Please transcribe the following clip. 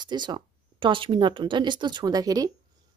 यस्तै छ, touch me not हुन्छ नि, यस्तो छुँदाखेरि।